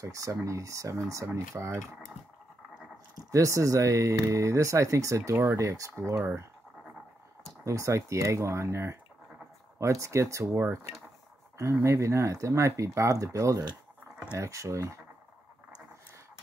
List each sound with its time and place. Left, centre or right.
0.0 s speech: right
3.3 s speech: right
7.6 s speech: right